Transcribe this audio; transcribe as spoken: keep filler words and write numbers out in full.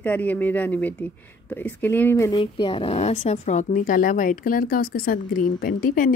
कर रही है मेरी रानी बेटी। तो इसके लिए भी मैंने एक प्यारा सा फ्रॉक निकाला वाइट कलर का, उसके साथ ग्रीन पैंटी पहने।